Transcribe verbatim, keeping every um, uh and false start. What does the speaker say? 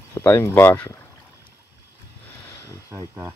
Só tá embaixo. Isso aí tá.